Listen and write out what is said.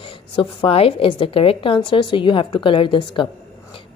So 5 is the correct answer. So you have to color this cup.